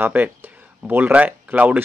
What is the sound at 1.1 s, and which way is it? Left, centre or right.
Speech, right.